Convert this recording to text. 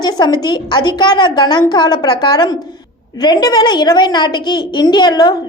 సమితి అధికార గణాంకాల ప్రకారం 2020 నాటికి ఇండియాలో